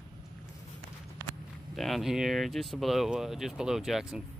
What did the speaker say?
Down here, just below Jackson